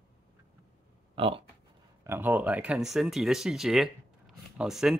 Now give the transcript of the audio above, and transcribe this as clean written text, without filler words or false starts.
好，然后来看身体的细节。好，身。